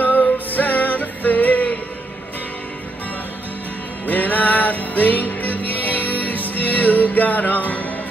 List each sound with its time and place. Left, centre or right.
0.0 s music: left
4.0 s music: left